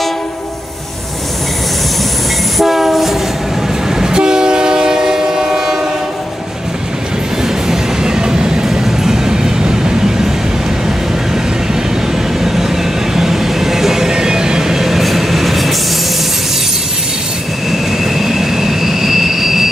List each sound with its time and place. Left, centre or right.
2.6 s train: centre
4.0 s train: centre
7.4 s train: centre
12.4 s vehicle: centre
17.6 s train: centre